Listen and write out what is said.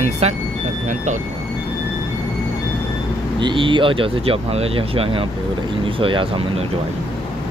3，那平安到头。112949旁边将希望向配合的英语说压上门中就外。